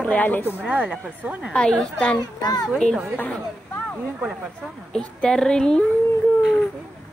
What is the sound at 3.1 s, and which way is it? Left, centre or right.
Speech, left.